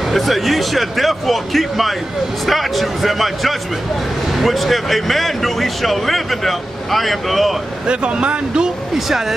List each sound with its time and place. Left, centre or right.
0.0 s speech: centre
7.8 s speech: right
8.9 s speech: centre